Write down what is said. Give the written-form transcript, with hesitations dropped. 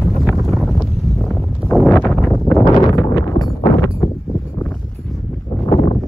(no speech)